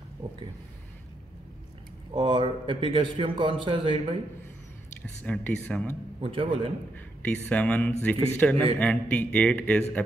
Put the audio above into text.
Okay, और epigastrium कौन सा है ज़हीर भाई? T7. ऊंचा बोले ना। T7 xiphisternum and T8 is.